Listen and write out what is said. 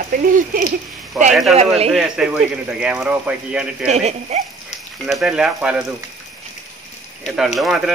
പിന്നെ camera off ആക്കിക്കാണ്ടിട്ട് ഇന്നത്തെ അല്ല പലതും തള്ളു മാത്രമല്ല.